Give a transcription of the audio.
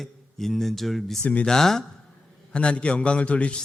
있는 줄 믿습니다. 하나님께 영광을 돌립시다.